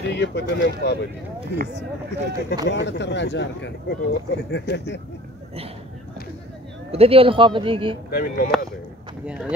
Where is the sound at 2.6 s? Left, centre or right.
Left.